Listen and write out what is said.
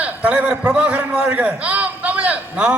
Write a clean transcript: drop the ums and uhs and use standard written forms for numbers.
தலைவர் பிரபாகரன் வாழ்க. நாம் தமிழர்.